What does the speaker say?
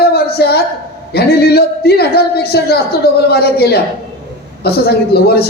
वर्षात ह्याने लिहिलं 3000 पेक्षा जास्त डबल वाऱ्या केल्या असं सांगितलं. वर्ष.